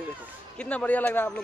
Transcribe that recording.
देखो कितना बढ़िया लग रहा है आप लोग।